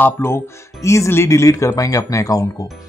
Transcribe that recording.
आप लोग easily delete कर पाएंगे अपने अकाउंट को।